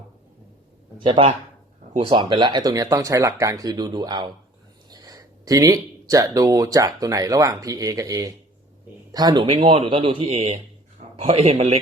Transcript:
ใช่ปะครูสอนไปแล้วไอ้ตรงเนี้ยต้องใช้หลักการคือดูดูเอา ทีนี้จะดูจากตัวไหนระหว่าง PA กับ A ถ้าหนูไม่โง่หนูต้องดูที่ A เพราะ A มันเล็ก